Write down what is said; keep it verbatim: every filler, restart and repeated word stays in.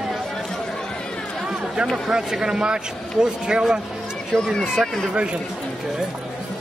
The Democrats are going to march Ruth Taylor. She'll be in the second division. Okay.